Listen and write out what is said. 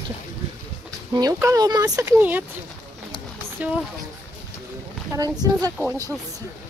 Ни у кого масок нет. Все. Карантин закончился.